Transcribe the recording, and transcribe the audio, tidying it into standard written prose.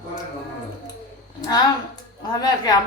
Hamee.